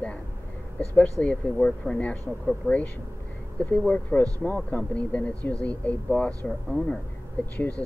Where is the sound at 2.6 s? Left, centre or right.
Left.